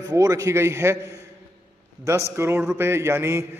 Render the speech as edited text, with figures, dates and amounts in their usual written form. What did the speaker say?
वो रखी गई है 10 करोड़ रुपए, यानी।